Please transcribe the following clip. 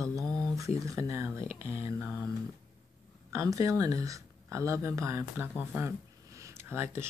A long season finale, and I'm feeling this. I love Empire. I'm not going to front. I like the